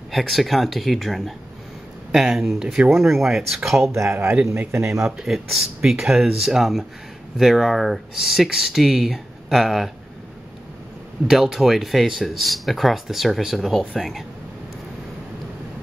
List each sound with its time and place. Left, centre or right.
0.1 s speech: centre
3.9 s speech: right
5.0 s speech: centre
11.2 s speech: centre